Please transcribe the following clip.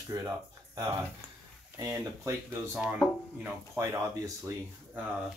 Screw it up. And the plate goes on, you know, quite obviously.